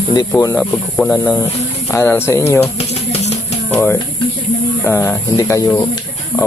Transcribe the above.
Hindi po na pagkukunan ng aral sa inyo or hindi kayo.